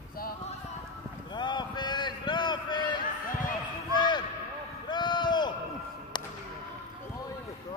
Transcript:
Bravo, Felix, bravo, Felix! Super! Bravo!